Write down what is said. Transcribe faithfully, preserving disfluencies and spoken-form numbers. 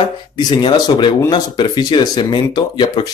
Diseñada sobre una superficie de cemento y.